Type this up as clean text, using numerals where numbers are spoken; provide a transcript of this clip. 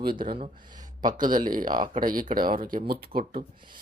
ಇದ್ರೂ ಪಕ್ಕದಲ್ಲಿ ಆ ಕಡೆ ಈ ಕಡೆ ಅವರಿಗೆ ಮುತ್ತು ಕೊಟ್ಟು.